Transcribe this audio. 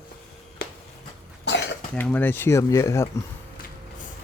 ยังไม่ได้เชื่อมเยอะครับ